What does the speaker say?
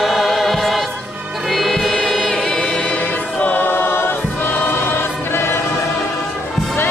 Христос воскрес!